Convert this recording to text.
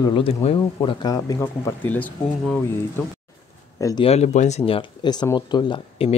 Saludos de nuevo, por acá vengo a compartirles un nuevo videito. El día de hoy les voy a enseñar esta moto, la